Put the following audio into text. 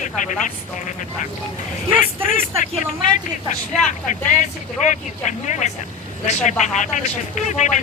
Яка вела в сторону Кракова. І ось 300 кілометрів та шляхта 10 років тягнулася. Лише багата, лише впливова.